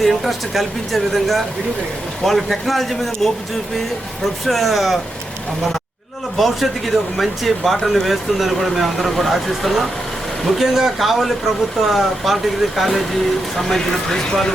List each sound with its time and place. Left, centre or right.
0.0 s speech: centre
4.4 s speech: centre
6.3 s speech: centre